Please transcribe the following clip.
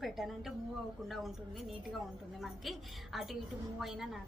పెట్టానంటే move అవ్వకుండా ఉంటుంది, నీట్గా ఉంటుంది మనకి. అటు ఇటు మూవ్ అయినా నాకు.